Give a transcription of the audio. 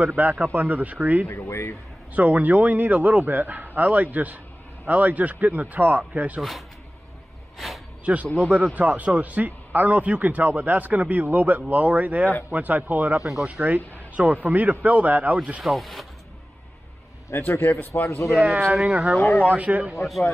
Put it back up under the screed. Like a wave. So when you only need a little bit, I like just getting the top, okay? So just a little bit of the top. So see, I don't know if you can tell, but that's gonna be a little bit low right there once I pull it up and go straight. So for me to fill that, I would just go. And it's okay if it splatters a little bit. Yeah, it ain't gonna hurt. We'll wash it.